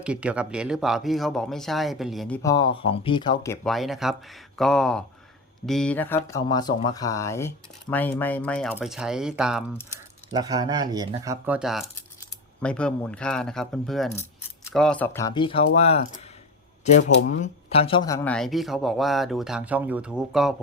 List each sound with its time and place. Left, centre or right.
0.0 s speech: centre
10.3 s speech: centre